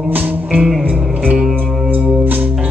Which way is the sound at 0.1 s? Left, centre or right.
Right.